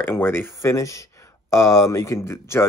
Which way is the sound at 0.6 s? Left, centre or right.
Left.